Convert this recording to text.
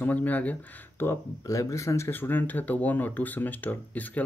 समझ में आ गया। तो आप लाइब्रेरी साइंस के स्टूडेंट हैं तो 1 और 2 सेमेस्टर, इसके।